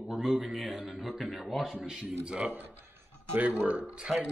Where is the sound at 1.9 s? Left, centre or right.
Centre.